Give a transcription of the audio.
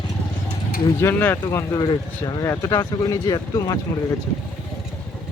এই জন্য এত গন্ধ বেরোচ্ছে। আমি এতটা আশা করিনি যে এত মাছ মরে গেছে।